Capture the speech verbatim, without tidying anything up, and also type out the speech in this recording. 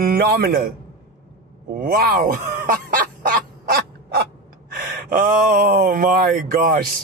Phenomenal. Wow. Oh my gosh.